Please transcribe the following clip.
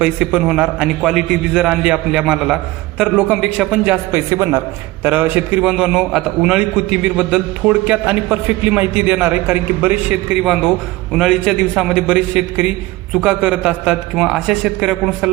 पैसे पण होणार आणि क्वालिटी बी जर आणली आपल्या मालाला तर लोकांपेक्षा पण जास्त पैसे बनणार. तर शेतकरी बांधवांनो, आता उन्हाळी कोथिंबीरबद्दल थोडक्यात आणि परफेक्टली माहिती देणार आहे, कारण की बरेच शेतकरी बांधव उन्हाळीच्या दिवसामध्ये बरेच शेतकरी चुका करत असतात किंवा अशा शेतकऱ्याकडून सल्ला.